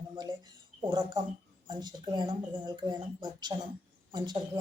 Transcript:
പോലെ ഉറക്കം മനുഷ്യർക്ക് വേണം, മൃഗങ്ങൾക്ക് വേണം, ഭക്ഷണം മനുഷ്യർക്ക്.